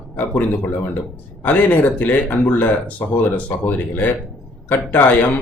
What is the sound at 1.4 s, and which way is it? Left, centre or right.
Speech, left.